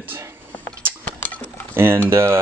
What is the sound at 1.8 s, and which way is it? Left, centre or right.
Speech, right.